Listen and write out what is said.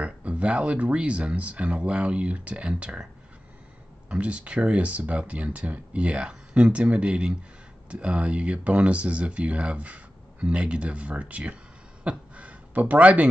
Valid reasons and allow you to enter. I'm just curious about the intimidating. You get bonuses if you have negative virtue. But bribing